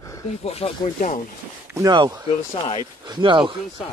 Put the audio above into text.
Dave, what about going down? No. The other side? No. The other side.